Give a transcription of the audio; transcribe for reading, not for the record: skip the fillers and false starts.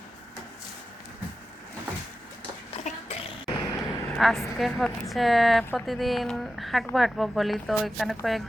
আজকে হচ্ছে প্রতিদিন হাঁটবো হাঁটবো বলি, তো এখানে কয়েক।